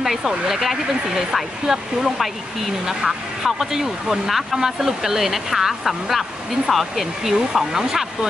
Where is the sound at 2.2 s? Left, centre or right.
Centre.